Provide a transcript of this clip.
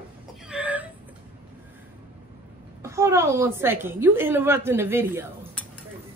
Hold on one second. You interrupting the video.